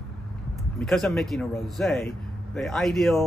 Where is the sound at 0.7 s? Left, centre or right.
Centre.